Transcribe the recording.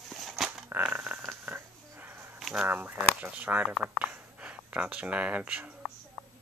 Here's the side of it. John Cena Edge.